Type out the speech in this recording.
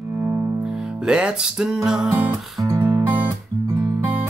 Lètste nach.